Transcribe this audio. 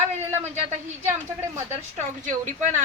वेळेला म्हणजे आता ही जी आमच्याकडे मदर स्टॉक जेवढी पण.